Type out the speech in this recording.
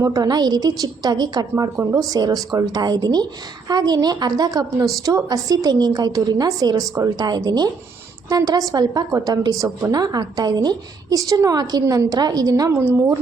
ಟೊಮೊಟೊನ ಈ ರೀತಿ ಚಿಕ್ಕದಾಗಿ ಕಟ್ ಮಾಡಿಕೊಂಡು ಸೇರಿಸ್ಕೊಳ್ತಾ ಇದ್ದೀನಿ. ಹಾಗೆಯೇ ಅರ್ಧ ಕಪ್ನಷ್ಟು ಹಸಿ ತೆಂಗಿನಕಾಯಿ ತುರಿನ ಸೇರಿಸ್ಕೊಳ್ತಾ ಇದ್ದೀನಿ. ನಂತರ ಸ್ವಲ್ಪ ಕೊತ್ತಂಬರಿ ಸೊಪ್ಪನ್ನ ಹಾಕ್ತಾಯಿದ್ದೀನಿ. ಇಷ್ಟನ್ನು ಹಾಕಿದ ನಂತರ ಇದನ್ನು ಒಂದು 3.